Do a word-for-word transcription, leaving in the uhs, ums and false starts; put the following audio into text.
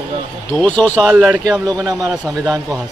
दो सौ साल लड़के हम लोगों ने हमारा संविधान को हासिल।